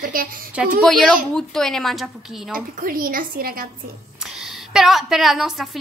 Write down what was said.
Perché cioè, tipo io lo butto e ne mangia pochino. È piccolina, sì, ragazzi. Però per la nostra